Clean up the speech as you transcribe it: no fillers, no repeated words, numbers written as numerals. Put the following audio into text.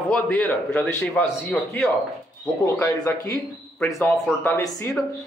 Voadeira. Eu já deixei vazio aqui, ó. Vou colocar eles aqui para eles dar uma fortalecida.